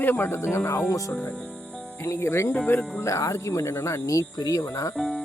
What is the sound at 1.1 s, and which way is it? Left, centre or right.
Speech, left.